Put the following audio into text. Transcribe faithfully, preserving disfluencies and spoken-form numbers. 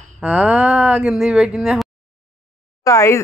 हाँ गिन्नी बेटी ने। गाइस।